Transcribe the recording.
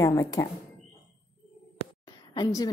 വെക്കാം. 5.